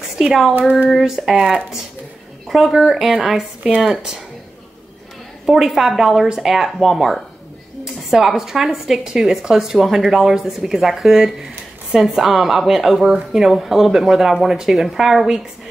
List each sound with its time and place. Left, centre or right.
0.2 s speech: centre
0.6 s a sound: right
0.8 s a woman's voice: centre
2.4 s speech: centre
2.8 s a woman's voice: centre
5.5 s a woman's voice: centre